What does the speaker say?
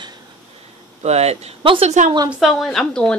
But most of the time when I'm sewing, I'm doing